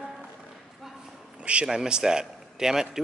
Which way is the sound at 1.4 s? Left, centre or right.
Right.